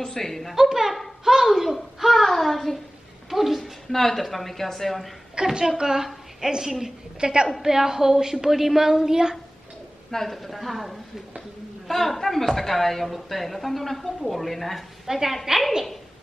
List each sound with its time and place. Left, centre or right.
0.0 s a woman's voice: centre
0.6 s speech: centre
1.2 s a sound: centre
2.2 s speech: centre
3.3 s a sound: centre
4.0 s a woman's voice: centre
5.3 s a woman's voice: centre
7.2 s a woman's voice: right
10.1 s a woman's voice: centre